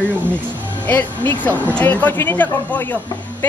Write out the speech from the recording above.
Es mixto. El mixto, el cochinito con pollo.